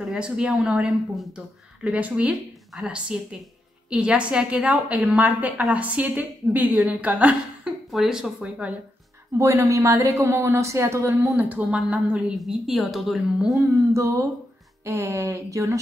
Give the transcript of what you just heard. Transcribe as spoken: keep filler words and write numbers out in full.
Lo voy a subir a una hora en punto. Lo voy a subir a las siete. Y ya se ha quedado el martes a las siete vídeo en el canal. Por eso fue, vaya. Bueno, mi madre, como no sé a todo el mundo, estuvo mandándole el vídeo a todo el mundo. Eh, yo no